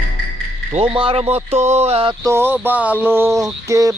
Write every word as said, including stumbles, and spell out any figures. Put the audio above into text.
তোমার মতো এত ভালো কে।